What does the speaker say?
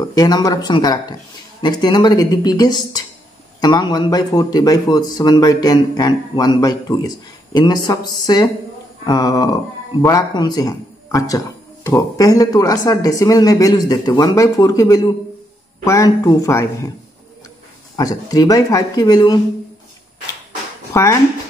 A number option correct है। Next 3 number देखिए, the biggest among 1/4, 3/4, 7/10 and 1/2 is, इनमें सबसे बड़ा कौन से है? अच्छा, तो पहले थोड़ा सा डेसिमल में वैल्यूज देखते हैं। 1/4 की वैल्यू 0.25 है। अच्छा, 3/5 की वैल्यू पॉइंट।